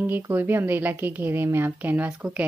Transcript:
कोई भी अम्ब्रेला के घेरे में आप कैनवास को।